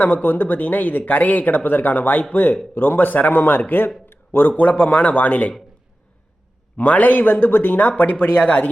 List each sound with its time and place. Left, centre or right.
0.0 s speech: left
4.1 s a sound: left
4.6 s speech: left
6.7 s speech: left